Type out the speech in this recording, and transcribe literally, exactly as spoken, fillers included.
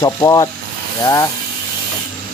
Copot ya.